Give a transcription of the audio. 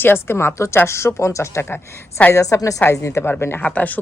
আজকে মাত্র 450 টাকায়। সাইজ আছে, আপনি সাইজ নিতে পারবেন। হাতায়।